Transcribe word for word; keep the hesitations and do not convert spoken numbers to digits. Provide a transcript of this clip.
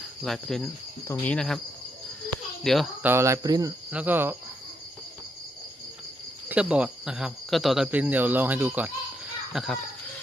Line print ตรงนี้นะครับ เดี๋ยวต่อ line print แล้วก็ เคลือบบอร์ดนะครับ ก็ต่อ line print เดี๋ยวลองให้ดูก่อน นะครับ